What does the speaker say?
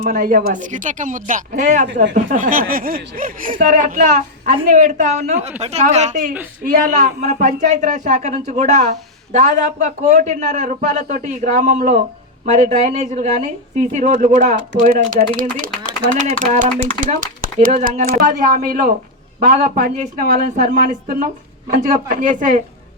మన అయ్యవ్వాలి. ముద్ద. ఏ అద్దు, అద్దు. సరే, అట్లా అన్ని పెడతా ఉన్నాం. కాబట్టి ఇవాళ మన పంచాయతీరాజ్ శాఖ నుంచి కూడా దాదాపుగా 1.5 కోటి రూపాయలతోటి ఈ గ్రామంలో మరి డ్రైనేజీలు కానీ సీసీ రోడ్లు కూడా పోయడం జరిగింది. మొన్ననే ప్రారంభించినాం. ఈరోజు అంగన్వాడీ హామీలో బాగా పనిచేసిన వాళ్ళని సన్మానిస్తున్నాం. మంచిగా పనిచేసే.